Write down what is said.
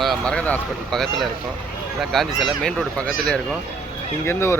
மரகத ஹாஸ்பிட்டல் பக்கத்தில் இருக்கும். இதான் காந்தி சிலை, மெயின் ரோடு பக்கத்துலேயே இருக்கும். இங்கேருந்து ஒரு